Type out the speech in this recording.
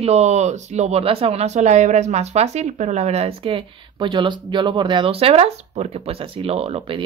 Lo bordas a una sola hebra es más fácil, pero la verdad es que pues yo lo bordé a dos hebras porque pues así lo pedí.